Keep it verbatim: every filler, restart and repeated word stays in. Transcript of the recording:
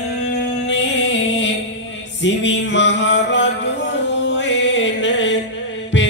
සිවි මහරජු වෙන.